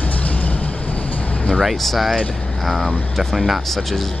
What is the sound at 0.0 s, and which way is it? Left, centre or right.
Vehicle, left.